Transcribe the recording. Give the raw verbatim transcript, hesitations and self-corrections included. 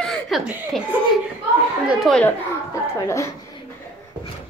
Have to piss. In the toilet. The toilet.